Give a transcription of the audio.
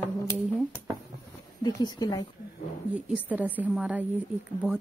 हो गई है। देखिए इसके लाइक ये इस तरह से हमारा ये एक बहुत।